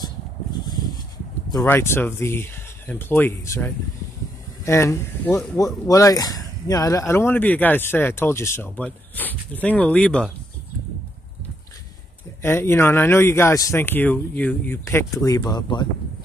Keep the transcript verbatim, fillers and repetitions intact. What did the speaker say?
The rights of the employees, right? And what, what, what I, yeah, I, I don't want to be a guy to say I told you so, but the thing with Leba, and, you know, and I know you guys think you, you, you picked Leba, but